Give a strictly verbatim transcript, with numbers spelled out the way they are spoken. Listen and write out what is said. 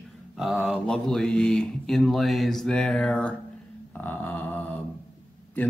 Uh, lovely inlays there. Um,